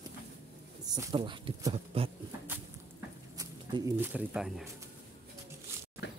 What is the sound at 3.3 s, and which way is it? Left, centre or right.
Speech, centre.